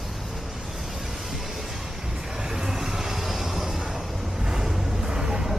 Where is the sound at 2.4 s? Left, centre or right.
Centre.